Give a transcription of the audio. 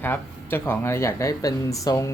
ครับ เจ้าของอะไรอยากได้เป็นทรง